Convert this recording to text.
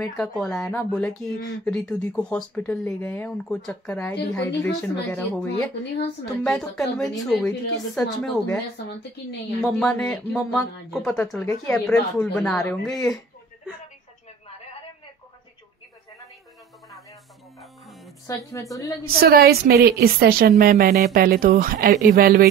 का कॉल आया ना, बोला कि रितु दी को हॉस्पिटल ले गए हैं, उनको चक्कर आया, डिहाइड्रेशन वगैरह हो गई है। तो मैं तो कन्विंस हो गई थी कि सच में हो गया। मम्मा को पता चल गया कि अप्रैल फूल बना रहे होंगे ये। सच में तो नहीं लगी। सो गाइस, मेरे इस सेशन में मैंने पहले तो इवेलुएट।